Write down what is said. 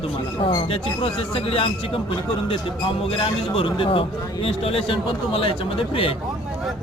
तुम्हाला. त्याची प्रोसेस सगळी आमची कंपनी करून देते. फॉर्म वगैरे आम्हीच भरून देतो. इन्स्टॉलेशन पण तुम्हाला याच्यामध्ये फ्री आहे.